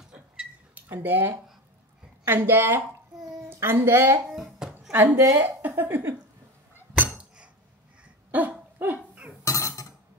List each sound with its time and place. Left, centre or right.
0.0 s a sound: centre
0.7 s speech: right
4.3 s a sound: centre
5.1 s speech: right
8.3 s dog: right
9.4 s dishes: left